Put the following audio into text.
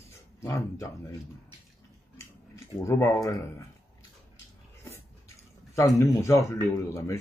那你整的，骨头包来了，上你母校是溜溜达没。